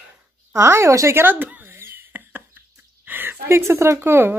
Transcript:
Ah, eu achei que era dois. Por que que você trocou?